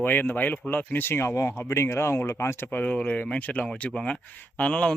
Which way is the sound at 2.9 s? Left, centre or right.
Centre.